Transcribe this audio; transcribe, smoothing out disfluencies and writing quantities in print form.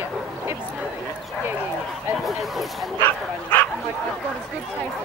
Absolutely. Yeah. And that's what I need. I'm like, I've got a good taste.